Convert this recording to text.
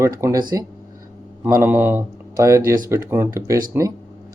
పెట్టుకునేసి మనము తయారు చేసి పెట్టుకున్న పేస్ట్ని.